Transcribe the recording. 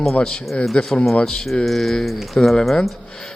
Deformować ten element.